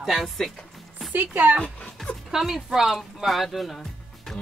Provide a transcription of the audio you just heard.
Than sick. Sicker. Coming from Maradona.